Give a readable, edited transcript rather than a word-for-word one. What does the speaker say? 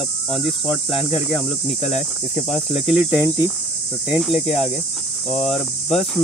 On the spot plan करके हम लोग निकल आए। इसके पास लकीली टेंट थी तो टेंट लेके आ गए और बस।